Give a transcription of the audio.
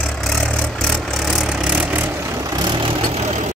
(no speech)